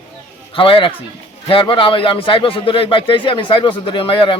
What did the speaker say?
খাওয়াই রাখছি। তারপর আমি 4 বছর ধরে বাড়িতে আইছি, আমি 4 বছর ধরে মাইয়ার।